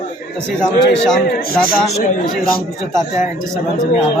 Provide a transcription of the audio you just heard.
तसेच आमचे श्याम दादा, तसेच रामकृष्ण तात्या यांचे सर्वांचे मी आभार.